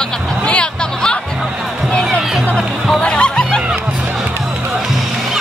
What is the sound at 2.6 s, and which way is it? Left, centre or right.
Music, centre.